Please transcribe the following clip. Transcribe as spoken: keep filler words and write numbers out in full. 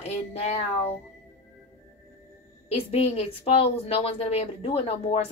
And now it's being exposed. No one's gonna be able to do it no more.